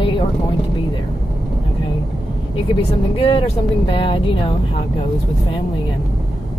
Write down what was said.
They are going to be there, okay? It could be something good or something bad, you know how it goes with family. And